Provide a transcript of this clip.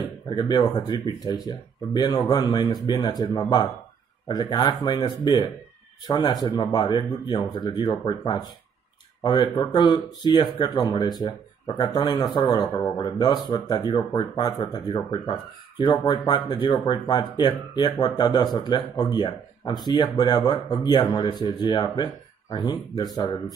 કારણ કે બે વખત રિપીટ થાય છે. તો 2નો ઘન માઇનસ 2ના છેદમાં 12, એટલે કે 8 માઇનસ 2, 6ના છેદમાં 12, એક દૂતીયાંશ એટલે 0.5. હવે ટોટલ સીએફ કેટલો મળે છે? તો કે ત્રણેયનો સરવાળો કરવો પડે. 10 વત્તા 0.5 વત્તા 0.5, 0.5 ને 0.5 1, 1 વત્તા 10 એટલે 11. આમ સીએફ બરાબર 11 મળે છે, જે આપણે અહીં દર્શાવેલું છે.